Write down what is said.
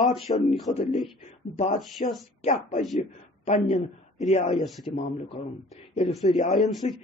بادشاہن خٲطرٕ لیکھِ، بادشاہس کیٛاہ پزِ پننٮ۪ن رعایا سۭتۍ معاملہٕ کرُن۔ ییٚلہِ سُہ رعاین سۭتۍ۔